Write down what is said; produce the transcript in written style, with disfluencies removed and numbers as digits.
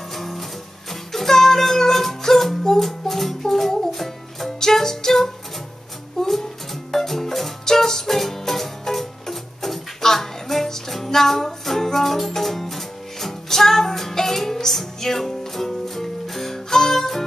You gotta look cool, just you, just me. I must now for wrong. Trouble is you.